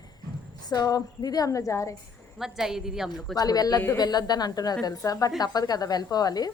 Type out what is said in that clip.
So దీది హమ్ జారే. मत जाइए दीदी, हम लोग को వాళ్ళు వెళ్ళొద్దు వెళ్ళొద్దు అని అంటున్నారు తెలుసా, బట్ తప్పదు కదా, వెళ్ళిపోవాలి.